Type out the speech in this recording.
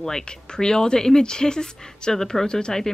like pre-order images, so the prototype